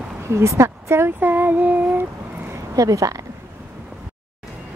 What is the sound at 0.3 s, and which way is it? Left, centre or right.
Speech, right.